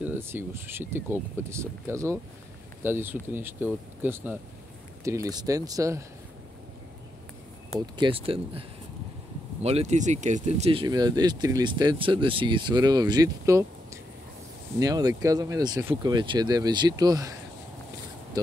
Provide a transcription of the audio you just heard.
Да си го сушите, колко пъти съм казал. Тази сутрин ще откъсна 3 листенца от кестен. Моля ти се, кестенце, ще ми дадеш 3 листенца да си ги свара в житото. Няма да казваме да се фукаме, че едеме жито.